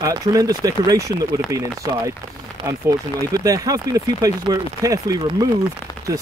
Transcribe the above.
Tremendous decoration that would have been inside, unfortunately, but there have been a few places where it was carefully removed to